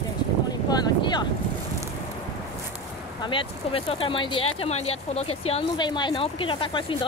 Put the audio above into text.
Gente, estão limpando aqui, ó. A médica conversou com a irmã Eliette, a irmã Eliette falou que esse ano não vem mais não, porque já tá quase fim do